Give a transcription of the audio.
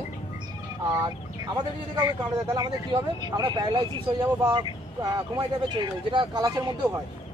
আর আমাদেরকে যদি কাউকে কামড়ে দেয় তাহলে আমাদের কী হবে, আমরা প্যারালাইসিস হয়ে যাবো বা কোমায় টাইপের চলে যাবো, যেটা কালাচের মধ্যেও হয়।